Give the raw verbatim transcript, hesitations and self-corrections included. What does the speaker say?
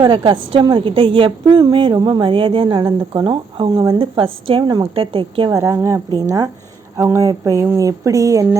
வர கஸ்டமர்கிட்ட எப்பயுமே ரொம்ப மரியாதையாக நடந்துக்கணும். அவங்க வந்து ஃபஸ்ட் டைம் நம்மக்கிட்ட தைக்க வராங்க அப்படின்னா, அவங்க இப்போ இவங்க எப்படி என்ன.